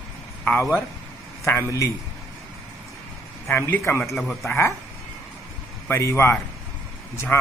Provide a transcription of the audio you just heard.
Our family. Family का मतलब होता है परिवार, जहां।